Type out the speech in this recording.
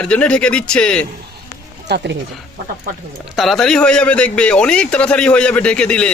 তার জন্য ঢেকে দিচ্ছে। তাড়াতাড়ি হয়ে যাবে, ফটাফট হয়ে যাবে। তাড়াতাড়ি হয়ে যাবে, দেখবে অনেক তাড়াতাড়ি হয়ে যাবে ঢেকে দিলে।